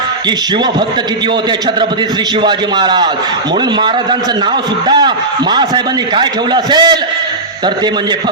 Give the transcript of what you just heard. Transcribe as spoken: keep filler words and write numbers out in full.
की शिवभक्त किती होते छत्रपती श्री शिवाजी महाराज. म्हणून महाराजांचं नाव सुद्धा महासाहेबांनी काय ठेवलं असेल तर ते म्हणजे.